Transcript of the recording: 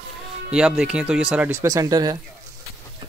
ये आप देखें तो ये सारा डिस्प्ले सेंटर है।